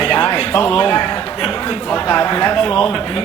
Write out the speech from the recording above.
ไม่ได้ต้องลง ประกาศไปแล้วต้องลง